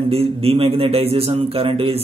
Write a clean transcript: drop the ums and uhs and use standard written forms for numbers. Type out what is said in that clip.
Demagnetization current will